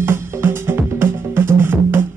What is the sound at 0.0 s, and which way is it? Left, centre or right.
Music, right.